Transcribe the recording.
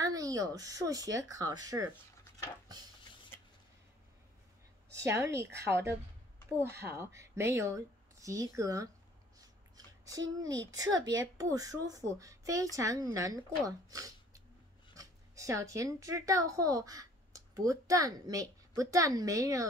们有数学考试，小李考得不好，没有及格，心里特别不舒服，非常难过。小田知道后，不但没有。